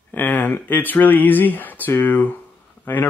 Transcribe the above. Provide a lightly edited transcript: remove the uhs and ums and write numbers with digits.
And it's really easy to